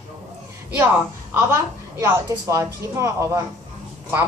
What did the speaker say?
Ja, aber, ja, das war ein Thema, aber brauchen